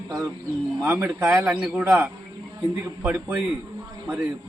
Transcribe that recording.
మామిడి కాయలన్నీ కూడా కిందికి పడిపోయి మరి.